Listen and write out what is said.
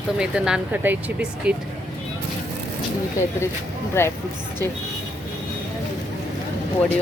तर मग इथं नानखटाईची बिस्किट आणि काहीतरी ड्रायफ्रुट्सचे वडे.